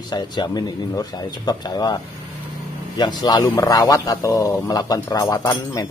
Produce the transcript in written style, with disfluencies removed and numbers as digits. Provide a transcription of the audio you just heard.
Saya jamin ini lur, saya sebab saya yang selalu merawat atau melakukan perawatan.